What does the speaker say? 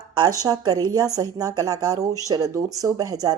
આશા કરેલિયા સહિતના કલાકારો શરદોત્સવ 2000.